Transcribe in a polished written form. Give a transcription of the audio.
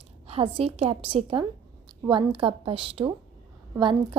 ಹಸಿ ಕ್ಯಾಪ್ಸಿಕಮ್ 1 ಕಪ್ಪಷ್ಟು, 1.